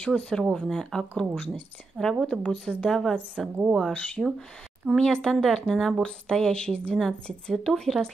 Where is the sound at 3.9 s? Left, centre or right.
Left.